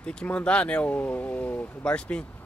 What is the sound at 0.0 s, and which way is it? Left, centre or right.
Speech, left.